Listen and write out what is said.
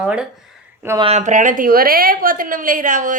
వాడు. ఇంకా మా ప్రణతి ఒరే పోతున్నాం లేరా.